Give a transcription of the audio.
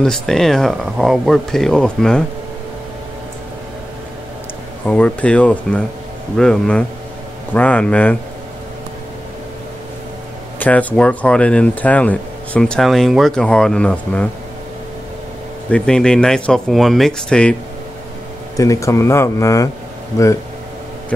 Understand how hard work pay off, man. Hard work pay off, man. For real, man. Grind, man. Cats work harder than talent. Some talent ain't working hard enough, man. They think they nice off of one mixtape, then they coming up, man. But